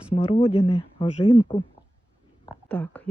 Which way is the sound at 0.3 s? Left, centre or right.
Left.